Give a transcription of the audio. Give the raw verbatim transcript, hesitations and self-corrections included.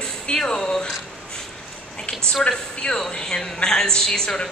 Feel, I could sort of feel him as she sort of.